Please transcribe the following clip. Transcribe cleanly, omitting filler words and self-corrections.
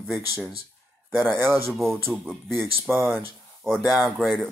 Convictions that are eligible to be expunged or downgraded.